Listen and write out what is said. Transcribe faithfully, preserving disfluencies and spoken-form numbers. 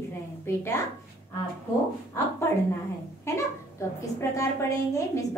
रहे हैं। बेटा आपको अब पढ़ना है, है ना? तो अब किस प्रकार पढ़ेंगे मिस?